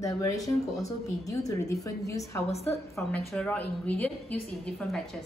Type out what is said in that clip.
The variation could also be due to the different yields harvested from natural raw ingredient used in different batches.